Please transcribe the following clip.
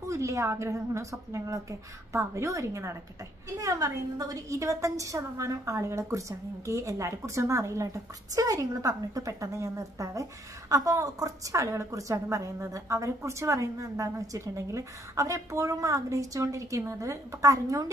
ഇല്ലേ ആഗ്രഹങ്ങളും സ്വപ്നങ്ങളൊക്കെ? അപ്പോൾ അവരും ഒരുങ്ങി നടക്കട്ടെ. പിന്നെ ഞാൻ പറയുന്നത് ഒരു 25% ആളുകളെ കുറിച്ചാണ്. എനിക്ക് എല്ലാവരെ കുറിച്ചൊന്നും അറിയില്ല കേട്ടോ. കുറച്ച് കാര്യങ്ങൾ പറഞ്ഞിട്ട് പെട്ടെന്ന് ഞാൻ നിർത്താവേ. അപ്പോൾ കുറച്ച് ആളുകളെ കുറിച്ചാണ് പറയുന്നത്. അവരെക്കുറിച്ച് പറയുന്നത് എന്താണെന്ന് വെച്ചിട്ടുണ്ടെങ്കിൽ, അവരെപ്പോഴും ആഗ്രഹിച്ചുകൊണ്ടിരിക്കുന്നത്, ഇപ്പോൾ കരഞ്ഞുകൊണ്ടിരിക്കുന്ന